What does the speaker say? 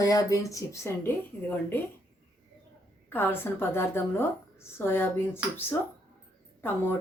Soybean chips అండి. ఇదిగోండి కావలసిన పదార్థంలో soybean chips, tomato.